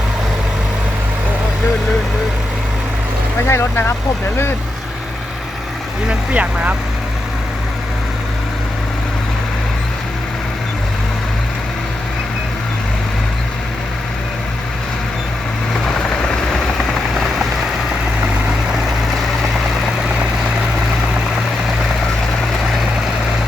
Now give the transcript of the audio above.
โอ้โหลื่นลื่นลื่น ไม่ใช่รถนะครับ ผมเนี่ยลื่น นี่มันเปียกนะครับ